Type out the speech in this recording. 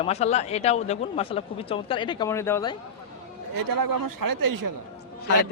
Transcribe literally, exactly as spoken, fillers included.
মাশাল্লাহ, এটাও দেখুন মাশাল্লাহ খুবই চমৎকার। এটা কেমন দেওয়া যায়? এটা লাগবে আপনার সাড়ে তেইশ হাজার। সাড়ে।